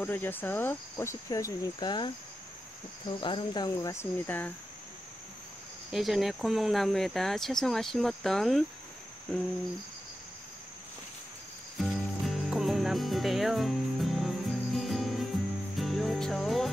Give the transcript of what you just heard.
어우러져서 꽃이 피어주니까 더욱 아름다운 것 같습니다. 예전에 고목나무에다 채송화 심었던 고목나무인데요. 용초.